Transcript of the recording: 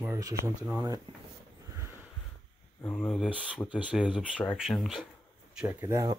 Marks or something on it. I don't know what this is, abstractions. Check it out.